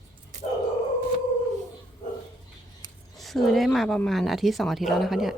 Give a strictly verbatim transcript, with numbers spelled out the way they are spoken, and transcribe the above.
ซื้อได้มาประมาณอาทิตย์สองอาทิตย์แล้วนะคะเนี่ย